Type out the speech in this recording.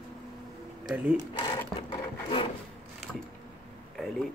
Elle est.